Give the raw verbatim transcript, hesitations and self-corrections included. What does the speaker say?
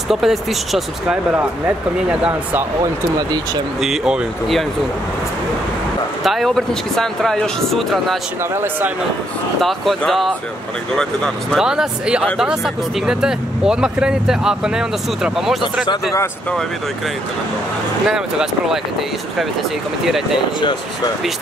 sto pedeset tisuća subscribera, netko mijenja dan sa ovim tu mladićem. I ovim tu. I ovim tu. Taj obrtnički sajam traje još i sutra, znači na Velesajmu, tako da... Danas, pa nek dolete danas. Danas, a danas ako stignete, odmah krenite, a ako ne onda sutra, pa možda sretnete... Sad ugasite ovaj video i krenite na to. Ne, nemojte ugasiti, prvo lajkajte i subscribe se i komentirajte i Sve. Pišite.